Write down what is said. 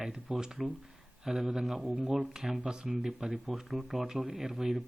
5 పోస్టులు, అదేవిధంగా ఒంగోలు క్యాంపస్ నుండి 10 పోస్టులు, టోటల్గా 25.